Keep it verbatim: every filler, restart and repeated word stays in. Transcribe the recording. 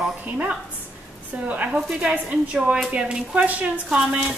All came out. So I hope you guys enjoy. If you have any questions, comments,